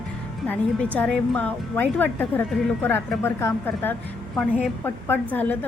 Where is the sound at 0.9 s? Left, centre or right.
Centre.